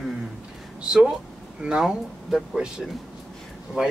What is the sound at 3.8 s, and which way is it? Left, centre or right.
Speech, right.